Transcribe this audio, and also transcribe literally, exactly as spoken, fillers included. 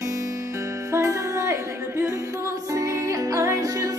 Find a light in a beautiful sea. I choose.